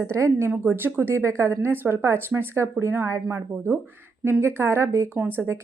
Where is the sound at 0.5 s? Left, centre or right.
Right.